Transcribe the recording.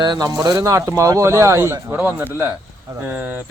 നമ്മുടെ ഒരു നാട്ടുമാവ് പോലെ ആയി ഇവിടെ വന്നിട്ടല്ലേ.